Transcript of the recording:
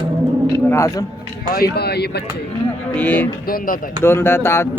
बरं, अजून? ही बच्चे. ही दोन दात आहे. दोन दात.